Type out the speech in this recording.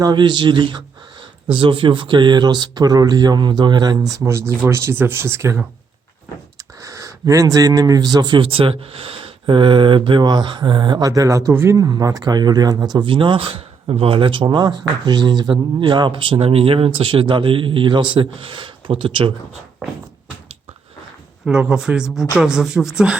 Nawiedzili Zofiówkę i rozpruli ją do granic możliwości ze wszystkiego. Między innymi w Zofiówce była Adela Tuwin, matka Juliana Tuwima, była leczona, a później ja przynajmniej nie wiem, co się dalej jej losy potoczyły. Logo Facebooka w Zofiówce.